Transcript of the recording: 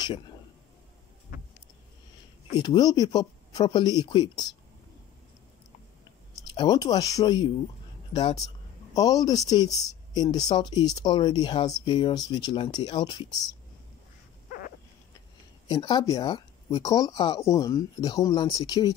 It will be properly equipped. I want to assure you that all the states in the Southeast already has various vigilante outfits. In Abia, we call our own the Homeland Security.